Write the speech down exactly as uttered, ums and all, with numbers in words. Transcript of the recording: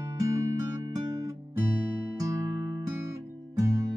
(no speech)